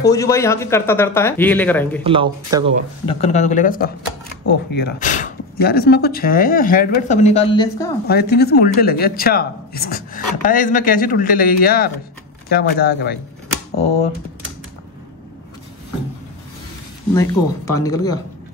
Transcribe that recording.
फौजू भाई यहाँ के करता धरता है, ये लेकर आएंगे। लाओ देखो ढक्कन कहाँ से खुलेगा इसका? ओह ये रहा यार, इसमें कुछ है, हेड वेड सब निकाल लिया इसका। I think इसमें उल्टे लगे। अच्छा अरे इसमें कैसे उल्टे लगेगी यार, क्या मजाक है भाई। और नहीं, ओह पानी निकल गया।